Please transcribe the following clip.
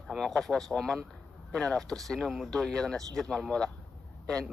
Ama qof oo sooman inaan aftursiino muddo iyadana 8 maalmooda.